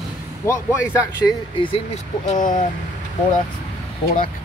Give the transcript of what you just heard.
What is actually is in this Borak.